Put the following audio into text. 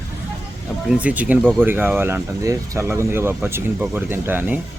Princi chicken pakodi కావాలంటుంది. చల్లగా ఉంది బాప chicken pakodi తింటా అని.